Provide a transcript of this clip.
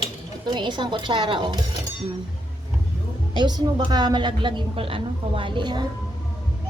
Ito yung isang kutsara, oh. Ayusin mo, baka malaglag yung ano, kawali, ha.